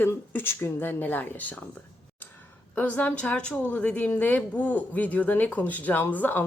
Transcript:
3 günde neler yaşandı? Özlem Çerçioğlu dediğimde bu videoda ne konuşacağımızı